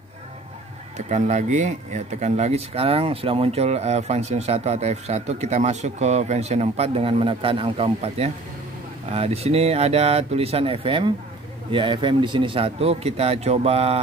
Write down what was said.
Tekan lagi, ya, tekan lagi. Sekarang sudah muncul function 1 atau F1. Kita masuk ke function 4 dengan menekan angka 4 ya. Di sini ada tulisan FM. Ya, FM di sini 1. Kita coba.